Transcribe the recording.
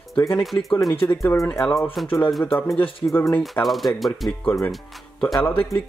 তো এখানে ক্লিক করলে নিচে দেখতে পারবেন অ্যালাউ অপশন চলে আসবে। তো আপনি জাস্ট কী করবেন, এই অ্যালাউতে একবার ক্লিক করবেন। তো অ্যালাউতে ক্লিক